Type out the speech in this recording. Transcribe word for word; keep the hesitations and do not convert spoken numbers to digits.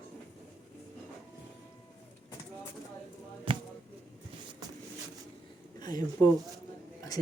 Ayun po.